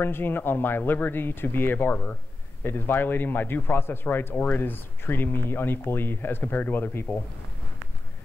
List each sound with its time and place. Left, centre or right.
0.0 s speech: left